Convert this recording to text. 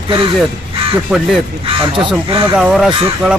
शेतकरी जे आहेत ते पडलेत. आमच्या संपूर्ण गावावर हा शोककळा.